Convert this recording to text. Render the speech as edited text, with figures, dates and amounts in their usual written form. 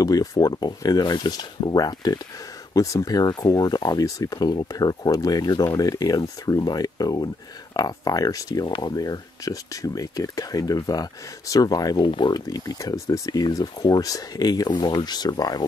Affordable. And then I just wrapped it with some paracord, obviously put a little paracord lanyard on it, and threw my own Firesteel on there just to make it kind of survival worthy, because this is, of course, a large survival.